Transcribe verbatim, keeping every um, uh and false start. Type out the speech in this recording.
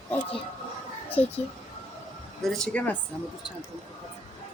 Peki. Çekeyim. Böyle çekemezsin ama dur, çantanı kapat.